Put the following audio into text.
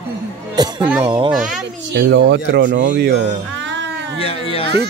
No, el otro novio. Sí.